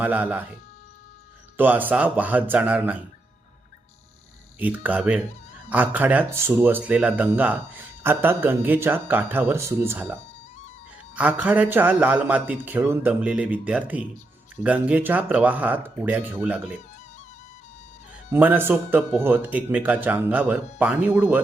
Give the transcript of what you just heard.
आला आहे. तो असा वाहत जाणार नाही. इतका वेळ आखाड्यात सुरू असलेला दंगा आता गंगेच्या काठावर सुरू झाला. आखाड्याच्या लाल मातीत खेळून दमलेले विद्यार्थी गंगेच्या प्रवाहात उड्या घेऊ लागले. मनसोक्त पोहत एकमेकाच्या अंगावर पाणी उडवत.